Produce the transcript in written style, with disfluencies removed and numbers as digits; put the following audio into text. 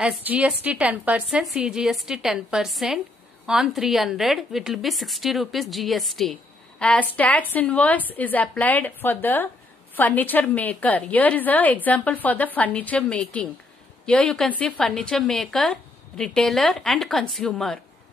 SGST 10%, CGST 10% on 300, it will be 60 rupees GST. As tax invoice is applied for the furniture maker. Here is an example for the furniture making. Here you can see furniture maker, retailer and consumer.